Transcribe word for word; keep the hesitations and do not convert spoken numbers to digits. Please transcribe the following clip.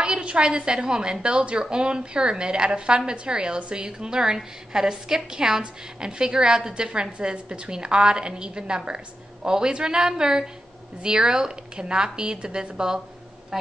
I want you to try this at home and build your own pyramid out of fun materials so you can learn how to skip counts and figure out the differences between odd and even numbers. Always remember, zero cannot be divisible.